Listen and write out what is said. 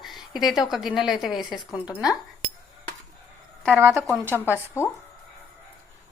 ఇదైతే ఒక గిన్నెలో అయితే వేసేసుకుంటున్నా. తర్వాత కొంచెం పసుపు.